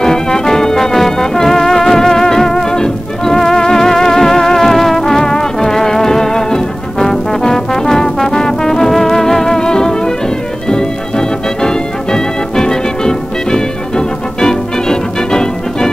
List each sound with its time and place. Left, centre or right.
0.0 s music: centre